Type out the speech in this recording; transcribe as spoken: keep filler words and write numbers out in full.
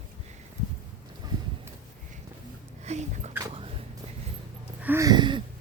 Ay, naku po. Ah.